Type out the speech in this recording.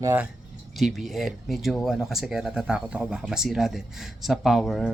Na JBL. Medyo ano kasi kaya natatakot ako baka masira din sa power.